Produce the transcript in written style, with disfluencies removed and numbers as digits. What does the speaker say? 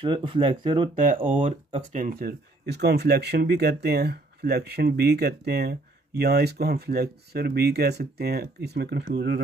Flexor होता है और एक्सटेंसर। इसको हम फ्लेक्शन भी कहते हैं, फ्लेक्शन भी कहते हैं, या इसको हम फ्लेक्सर भी कह सकते हैं, इसमें कंफ्यूजन।